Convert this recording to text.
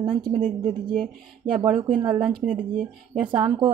Lunch में दे दीजिए या बड़ों को लंच में दे दीजिए या शाम को।